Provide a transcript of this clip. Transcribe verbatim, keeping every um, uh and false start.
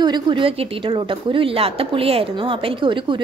ഒരു കുരുവേ കിട്ടിയിട്ടുള്ളൂ കേട്ടോ. കുരു ഇല്ലാത്ത പുളിയായിരുന്നു. അപ്പോൾ എനിക്ക് ഒരു കുരു.